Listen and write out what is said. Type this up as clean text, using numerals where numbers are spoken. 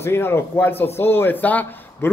Los cuartos, todo está.